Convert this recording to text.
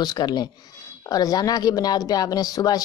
कर लें। और रोज़ाना की बुनियाद पर आपने सुबह।